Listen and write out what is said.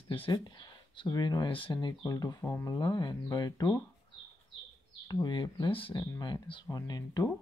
This it. So we know Sn equal to formula n by 2 2a plus n minus 1 into.